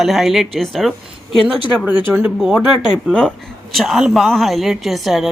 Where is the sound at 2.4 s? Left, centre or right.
Centre.